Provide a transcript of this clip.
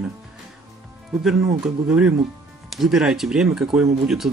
Выберну, как бы говорю ему, выбирайте время, какое ему будет.